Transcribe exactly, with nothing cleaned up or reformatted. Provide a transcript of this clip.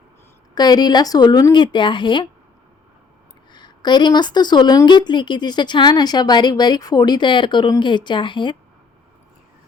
कैरीला सोलून घेते आहे. कैरी मस्त सोलून घेतली की तिच्या छान अशा बारीक बारीक फोडी तयार करून घ्यायच्या आहेत.